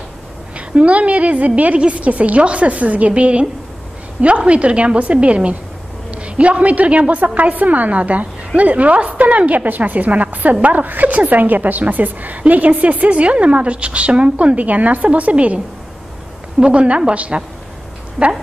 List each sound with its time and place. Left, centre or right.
0.6 s a woman's voice: right
4.5 s a woman's voice: right